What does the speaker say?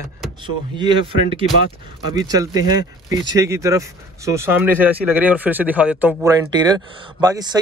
सो ये है फ्रंट की बात। अभी चलते हैं पीछे की तरफ। सो सामने से ऐसी लग रही है और फिर से दिखा देता हूँ पूरा इंटीरियर। बाकी सही।